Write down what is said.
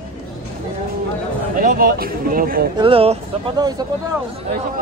Hello po. Hello po. Hello. Isa pa daw, isa pa daw.